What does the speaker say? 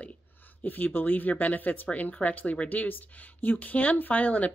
If you believe your benefits were incorrectly reduced, you can file an